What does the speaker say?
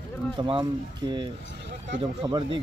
उन तमाम के को जब खबर दी।